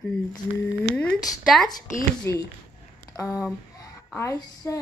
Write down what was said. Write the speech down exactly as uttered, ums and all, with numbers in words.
That's easy. Um, I say.